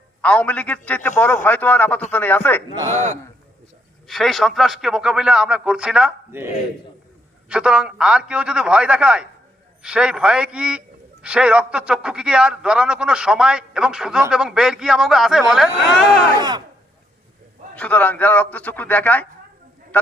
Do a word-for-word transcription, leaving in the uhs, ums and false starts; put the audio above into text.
আওয়ামী লীগের চাইতে বড় ভয় তো আর আপাতত নেই, আছে? সেই সন্ত্রাসকে মোকাবিলা আমরা করছি না। সুতরাং আর কেউ যদি ভয় দেখায়, সেই ভয়ে কি, সেই রক্তচক্ষু কি আর ডরানোর কোনো সময় এবং সুযোগ এবং বের কি আমাকে আছে বলে? সুতরাং যারা রক্তচক্ষু দেখায়।